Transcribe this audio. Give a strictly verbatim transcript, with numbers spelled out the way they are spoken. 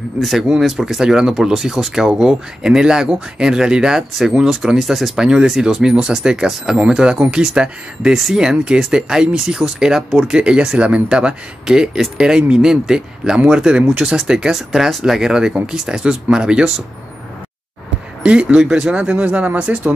Según es porque está llorando por los hijos que ahogó en el lago. En realidad, según los cronistas españoles y los mismos aztecas, al momento de la conquista, decían que este ay mis hijos era porque ella se lamentaba que era inminente la muerte de muchos aztecas tras la guerra de conquista. Esto es maravilloso. Y lo impresionante no es nada más esto.